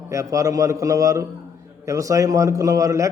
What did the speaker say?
వ్యాపారం మానుకున్నవారు, వ్యవసాయం మానుకున్నవారు, లేక.